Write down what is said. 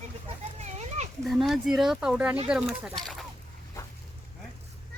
धन, जिरं पावडर आणि गरम मसाला.